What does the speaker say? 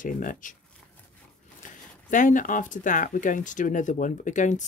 Too much. Then after that, we're going to do another one, but we're going to